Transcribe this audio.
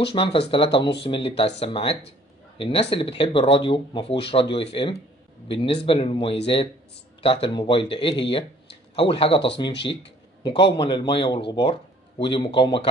مفيهوش منفذ 3.5 مللي بتاع السماعات. الناس اللي بتحب الراديو مفيهوش راديو FM. بالنسبة للمميزات بتاعت الموبايل ده إيه هي؟ أول حاجة تصميم شيك، مقاومة للمية والغبار، ودي مقاومة.